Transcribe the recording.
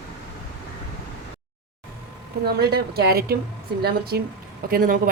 അപ്പം നമ്മളുടെ ക്യാരറ്റും സിംല മിർച്ചിയും ഒക്കെ ഒന്ന് നമുക്ക്.